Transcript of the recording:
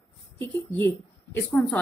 ठीक है, ये इसको हम सॉल्व।